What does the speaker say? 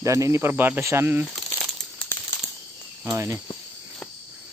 Dan ini perbatasan. Oh, ini.